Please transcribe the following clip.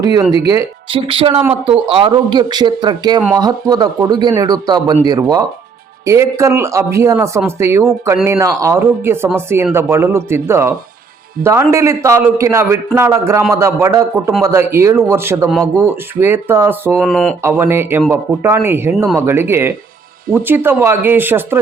ಗುರಿಯೊಂದಿಗೆ ಶಿಕ್ಷಣ ಮತ್ತು ಆರೋಗ್ಯ ಕ್ಷೇತ್ರಕ್ಕೆ ಮಹತ್ವದ ಕೊಡುಗೆ ನೀಡುತ್ತಾ ಬಂದಿರುವ ಏಕಲ್ ಅಭಿಯಾನ ಸಂಸ್ಥೆಯು ಕಣ್ಣಿನ ಆರೋಗ್ಯ ಸಮಸ್ಯೆಯಿಂದ ಬಳಲುತ್ತಿದ್ದ ದಾಂಡೇಲಿ ತಾಲೂಕಿನ ವಿಟ್ನಾಳ ಗ್ರಾಮದ ಬಡ ಕುಟುಂಬದ 7 ವರ್ಷದ ಮಗು ಶ್ವೇತಾ ಸೋನು ಅವನೆ ಎಂಬ ಪುಟಾಣಿ ಹೆಣ್ಣು ಮಗಳಿಗೆ ಉಚಿತವಾಗಿ ಶಸ್ತ್ರ.